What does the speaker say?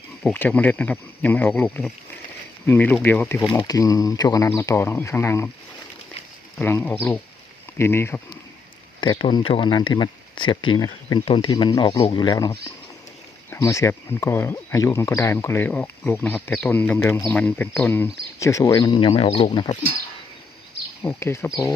ปลูกจากเมล็ดนะครับ ยังไม่ออกลูกนะครับ มันมีลูกเดียวครับที่ผมเอากิ่งโชคอนันต์มาต่อนะครับข้างล่างนะครับ กำลังออกลูกปีนี้ครับ แต่ต้นโชคอนันต์ที่มันเสียบกิ่งนะครับเป็นต้นที่มันออกลูกอยู่แล้วนะครับ ถ้ามาเสียบมันก็อายุมันก็ได้มันก็เลยออกลูกนะครับ แต่ต้นเดิมๆของมันเป็นต้นเขียวสวยมันยังไม่ออกลูกนะครับ โอเคครับผม